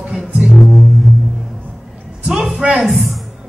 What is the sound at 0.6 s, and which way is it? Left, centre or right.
Music, centre.